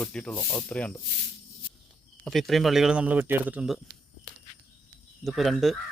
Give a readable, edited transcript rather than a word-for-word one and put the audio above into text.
വെട്ടിയിട്ടുള്ളൂ, അത് ഇത്രയുണ്ട്. അപ്പോൾ ഇത്രയും വള്ളികൾ നമ്മൾ വെട്ടിയെടുത്തിട്ടുണ്ട്. ഇതിപ്പോൾ രണ്ട്